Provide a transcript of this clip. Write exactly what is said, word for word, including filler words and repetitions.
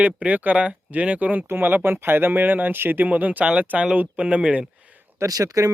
प्रयोग करा, जेणेकरून तुम्हाला पण फायदा मिळेल आणि शेतीमधून चांगल्यात चांगलं उत्पन्न मिळेल. तर शेतकरी.